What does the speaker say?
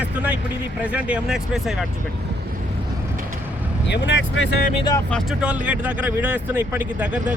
చేస్తున్నా. ఇప్పుడు ఇది present Yamuna express highway అటు చూపెట్టు. యమునా ఎక్స్ప్రెస్ హైవే మీద first toll gate దగ్గర వీడియో చేస్తున్నా. ఇప్పటికి దగ్గర.